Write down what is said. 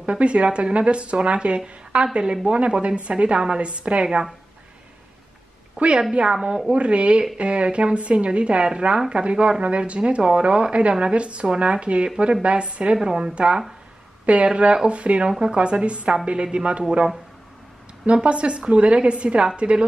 Qui si tratta di una persona che ha delle buone potenzialità ma le spreca. Qui abbiamo un re che è un segno di terra, Capricorno, Vergine, Toro, ed è una persona che potrebbe essere pronta per offrire un qualcosa di stabile e di maturo. Non posso escludere che si tratti dello